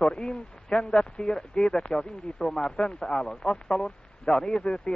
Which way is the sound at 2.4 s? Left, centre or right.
Centre.